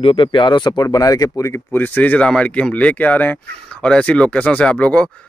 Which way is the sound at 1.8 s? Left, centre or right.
Left.